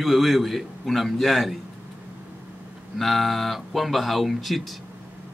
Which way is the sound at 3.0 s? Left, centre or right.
Centre.